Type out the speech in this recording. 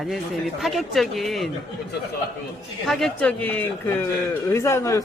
다니엘 선생님이 파격적인 그 의상을.